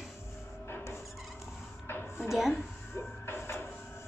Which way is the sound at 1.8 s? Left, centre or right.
Left.